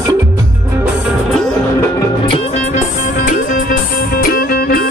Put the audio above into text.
(no speech)